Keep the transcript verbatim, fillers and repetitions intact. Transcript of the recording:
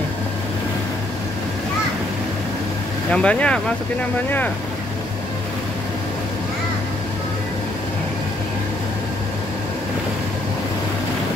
Yang banyak, masukin yang banyak.